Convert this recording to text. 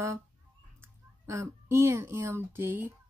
NMD.